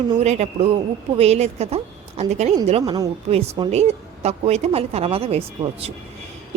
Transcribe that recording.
నూరేటప్పుడు ఉప్పు వేయలేదు కదా, అందుకని ఇందులో మనం ఉప్పు వేసుకోండి. తక్కువైతే మళ్ళీ తర్వాత వేసుకోవచ్చు.